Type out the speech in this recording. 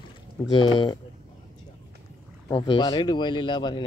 যে অফিস। বাড়ি ডুবাইলিলা বাড়ি।